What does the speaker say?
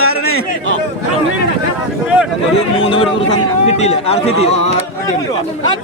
ഒരു 300 കിട്ടിയില്ലേ? RC കിട്ടിയില്ലേ?